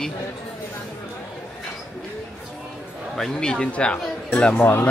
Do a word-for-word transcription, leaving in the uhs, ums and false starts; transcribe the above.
Bánh mì trên chảo. Đây là món.